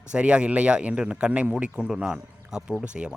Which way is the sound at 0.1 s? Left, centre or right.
Centre.